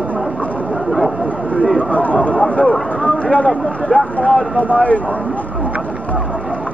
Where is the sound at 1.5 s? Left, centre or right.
Left.